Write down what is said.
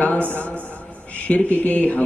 शिर्क के।